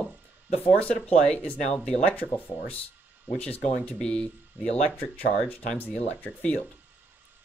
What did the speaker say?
The force at play is now the electrical force, which is going to be the electric charge times the electric field.